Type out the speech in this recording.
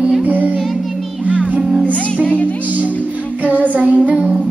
Good in the speech, 'cause I know.